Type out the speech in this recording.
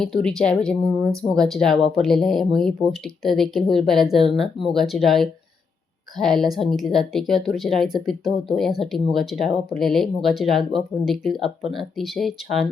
मी तुरीच्या ऐवजी म्हणूनच मुगाची डाळ वापरलेली आहे, यामुळे ही पौष्टिकता देखील होईल. बऱ्याच जणांना मुगाची डाळ खायला सांगितली जाते किंवा तुरीच्या डाळीचं पित्त होतो, यासाठी मुगाची डाळ वापरलेली आहे. मुगाची डाळ वापरून देखील आपण अतिशय छान.